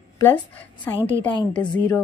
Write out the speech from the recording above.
Plus sine theta into 0.